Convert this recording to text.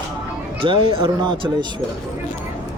Jai Arunachaleshwara.